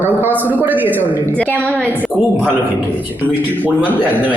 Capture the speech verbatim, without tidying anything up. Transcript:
ওরাও খাওয়া শুরু করে দিয়েছে অলরেডি। কেমন হয়েছে? খুব ভালো খেতে হয়েছে। মিষ্টির পরিমাণ তো একদম।